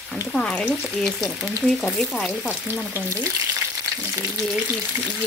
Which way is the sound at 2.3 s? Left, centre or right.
Centre.